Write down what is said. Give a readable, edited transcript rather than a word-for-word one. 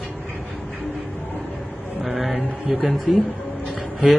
And you can see here.